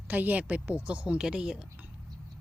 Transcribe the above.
ถ้าแยกไปปลูกก็คงจะได้เยอะ